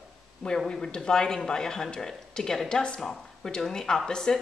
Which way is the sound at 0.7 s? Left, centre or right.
Centre.